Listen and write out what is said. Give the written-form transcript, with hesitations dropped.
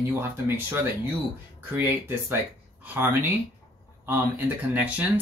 You will have to make sure that you create this like harmony in the connection.